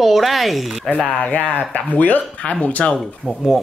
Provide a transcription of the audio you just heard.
Đây. Đây là gà chấm muối ớt, 2 muỗng dầu, 1 muỗng.